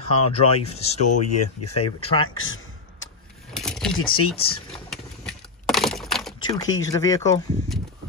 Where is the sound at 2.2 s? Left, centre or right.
Left.